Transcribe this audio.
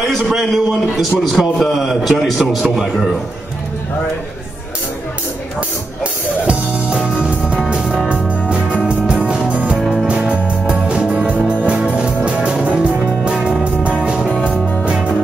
Here's a brand new one. This one is called Johnny Stone Stole My Girl. All right.